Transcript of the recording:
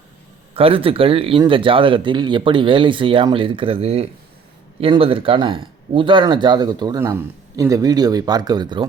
கருத்துக்கள் இந்த ஜாதகத்தில் எப்படி வேலை செய்யாமல் இருக்கிறது என்பதற்கான உதாரண ஜாதகத்தோடு நாம் இந்த வீடியோவை பார்க்கவிருக்கிறோம்.